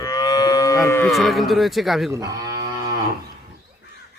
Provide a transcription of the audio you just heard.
আর পিছনে কিন্তু রয়েছে গাভীগুলো।